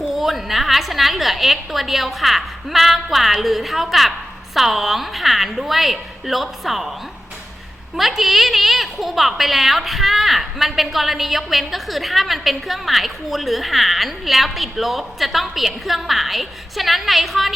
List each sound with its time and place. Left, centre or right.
0.0 s a woman's voice: centre
7.9 s a woman's voice: centre